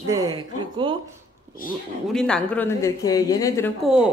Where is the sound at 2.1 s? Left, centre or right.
Centre.